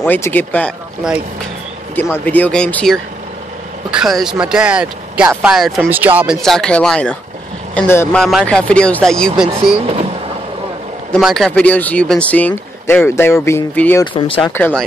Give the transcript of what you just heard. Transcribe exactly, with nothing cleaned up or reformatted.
Wait to get back, like, get my video games here, because my dad got fired from his job in South Carolina. And the my Minecraft videos that you've been seeing, the Minecraft videos you've been seeing, they they were being videoed from South Carolina.